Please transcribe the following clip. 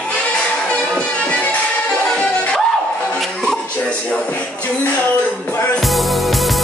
You know the words.